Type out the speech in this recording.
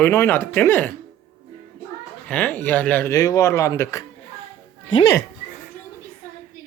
Oyun oynadık değil mi? He, yerlerde yuvarlandık. Değil mi?